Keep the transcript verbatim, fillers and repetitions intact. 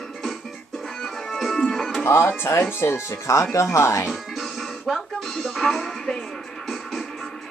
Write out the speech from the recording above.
Hard times in Chicago High. Welcome to the Hall of Fame.